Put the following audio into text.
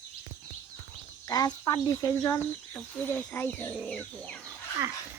গাছ পাত দিছে একজন, সব পুড়ে ছাই হয়ে গেছে।